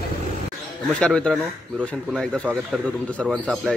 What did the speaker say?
नमस्कार मित्रांनो, मी रोशन पुन्हा एकदा स्वागत करतो तुमचं सर्वांचं आपल्या.